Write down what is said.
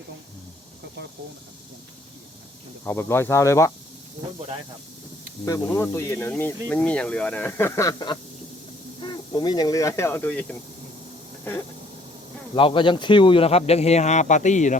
ต้องค่อยๆโค้งนะครับ เอาแบบ120เลยปะ โอ้ยบ่ได้ครับ เปิดผมว่าตู้เย็นนะมันมีอย่างเหลือนะ ผมมีอย่างเหลือแล้วตู้เย็น เราก็ยังชิลอยู่นะครับ ยังเฮฮาปาร์ตี้อยู่นะ